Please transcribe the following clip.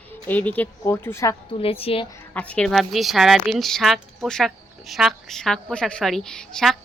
এইদিকে কচু শাক তুলেছে। আজকের ভাবছি সারাদিন শাক পোশাক শাক শাক পোশাক সরি শাক।